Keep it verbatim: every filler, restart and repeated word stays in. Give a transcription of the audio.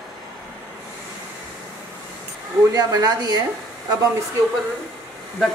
गोलियां बना दी है। अब हम इसके ऊपर।